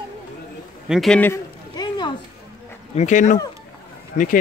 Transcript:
Hin kenniif. Hin kennu. Ni.